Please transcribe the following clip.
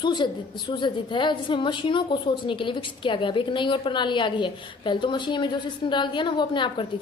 सुसज्जित है, जिसमें मशीनों को सोचने के लिए विकसित किया गया। अब एक नई और प्रणाली आ गई है। पहले तो मशीन में जो सिस्टम डाल दिया ना वो अपने आप करती थी।